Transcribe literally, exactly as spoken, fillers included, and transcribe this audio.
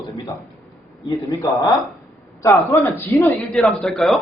됩니다. 이해됩니까? 자, 그러면 g는 일 대일 함수 될까요?